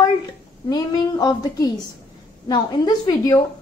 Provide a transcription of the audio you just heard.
Naming of the keys. Now in this video,